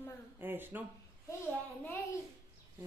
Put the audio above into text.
إيه شنو؟ هي أنا هي.